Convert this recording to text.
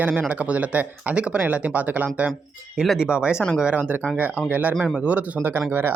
கல்யாணமே நடக்க போதில்லத்த, அதுக்கப்புறம் எல்லாத்தையும் பார்த்துக்கலாம். இல்லை தீபா, வயசானவங்க வேறு வந்திருக்காங்க, அவங்க எல்லாருமே நம்ம தூரத்து சொந்தக்காரங்க வேறு.